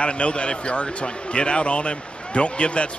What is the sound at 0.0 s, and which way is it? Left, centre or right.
Speech, left.